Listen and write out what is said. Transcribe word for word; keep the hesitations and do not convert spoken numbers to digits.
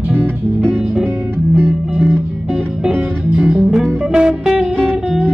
(no speech)